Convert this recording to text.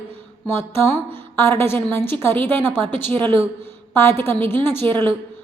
మొత్తం అరడజన్ మంచి ఖరీదైన పట్టు చీరలు, 25 మిగిలిన చీరలు.